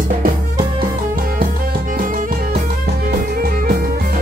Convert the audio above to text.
(no speech)